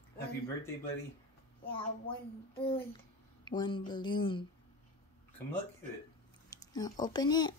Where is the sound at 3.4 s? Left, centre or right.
Centre.